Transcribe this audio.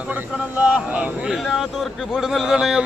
കൊടുക്കണല്ല. വീടില്ലാത്തവർക്ക് വീട് നൽകണേ.